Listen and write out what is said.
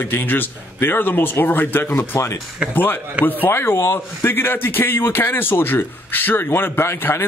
Dangerous. They are the most overhyped deck on the planet. But with Firewall, they could FTK you a Cannon Soldier. Sure, you want to ban Cannon